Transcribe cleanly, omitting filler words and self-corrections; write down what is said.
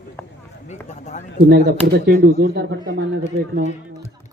पुन्हा एकदा पुढचा चेंडू, जोरदार फटका मारण्याचा प्रयत्न.